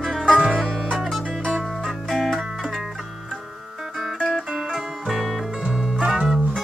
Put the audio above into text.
(no speech)